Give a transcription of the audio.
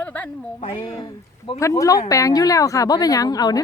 บ้านหมู ไป เพิ่นลงแปลงอยู่แล้วค่ะบ่เป็นหยังเอาใน